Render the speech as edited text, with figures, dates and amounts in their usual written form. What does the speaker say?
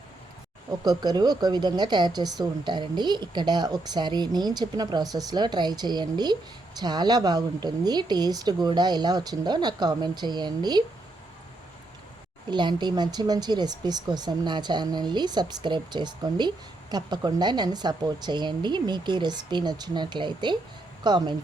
ఒక్కొక్కరు ఒక్కో విధంగా తయారు చేస్తూ ఉంటారండి. ఇక్కడ ఒకసారి నేను చెప్పిన ప్రాసెస్లో ట్రై చేయండి, చాలా బాగుంటుంది. టేస్ట్ కూడా ఎలా వచ్చిందో నాకు కామెంట్ చేయండి. ఇలాంటి మంచి మంచి రెసిపీస్ కోసం నా ఛానల్ని సబ్స్క్రైబ్ చేసుకోండి. తప్పకుండా నన్ను సపోర్ట్ చేయండి. మీకు ఈ రెసిపీ నచ్చినట్లయితే కామెంట్.